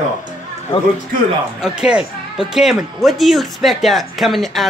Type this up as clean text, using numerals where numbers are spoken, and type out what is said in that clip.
It looks good on me. Okay, but Cameron, what do you expect coming out?